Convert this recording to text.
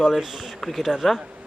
দলের ক্রিকেটাররা।